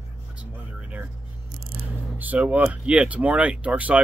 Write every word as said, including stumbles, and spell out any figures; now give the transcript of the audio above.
Put some leather in there. So, uh, yeah, tomorrow night, Dark Side.